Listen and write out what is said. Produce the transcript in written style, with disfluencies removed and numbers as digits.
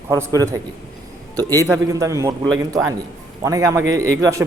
খরচ করে থাকি। তো এইভাবে কিন্তু আমি মোটগুলো কিন্তু আনি। অনেকে আমাকে এইগুলো আসলে।